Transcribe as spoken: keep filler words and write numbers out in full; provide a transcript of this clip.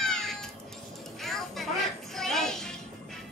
Alphabet play.